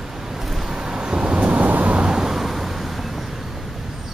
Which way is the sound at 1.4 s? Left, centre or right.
Right.